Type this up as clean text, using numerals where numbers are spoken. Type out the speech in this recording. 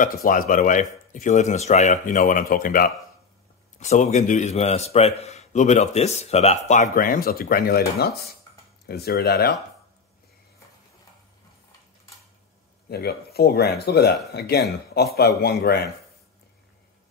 To flies, by the way. If you live in Australia, you know what I'm talking about. So what we're going to do is we're going to spread a little bit of this, so about 5 grams of the granulated nuts. Gonna zero that out. There we go, 4 grams. Look at that. Again, off by 1 gram.